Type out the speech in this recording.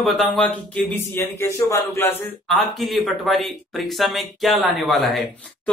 बताऊंगा कि केबीसी यानी केशव भानु क्लासेस आपके लिए पटवारी परीक्षा में क्या लाने वाला है। तो।